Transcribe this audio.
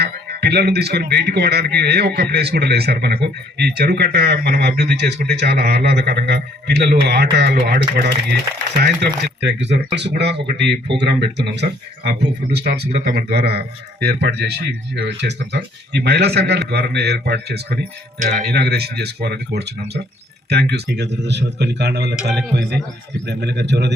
పిల్లలను తీసుకొని బయటికి పోవడానికి ఏ ఒక్క ప్లేస్ కూడా లేదు సార్ మనకు. ఈ చెరువు కట్ట మనం అభివృద్ధి చేసుకుంటే చాలా ఆహ్లాదకరంగా పిల్లలు ఆటలు ఆడుకోవడానికి సాయంత్రం. Thank you sir. కూడా ఒకటి ప్రోగ్రామ్ పెడుతున్నాం సార్. ఆ ఫుడ్ స్టాల్స్ కూడా తమ ద్వారా ఏర్పాటు చేసి చేస్తాం సార్. ఈ మహిళా సంఘాల ద్వారానే ఏర్పాటు చేసుకొని ఇనాగ్రేషన్ చేసుకోవాలని కోరుచున్నాం sir. Thank you. ఇక దురదృష్టవశాత్తు కొన్ని కారణాల వల్ల కాలేకపోయింది. ఇప్పుడు ఎమ్మెల్యే గారు చొరవ.